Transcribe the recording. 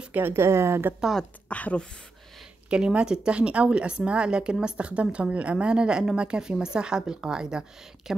قطعت أحرف كلمات التهنئة والأسماء، لكن ما استخدمتهم للأمانة لأنه ما كان في مساحة بالقاعدة.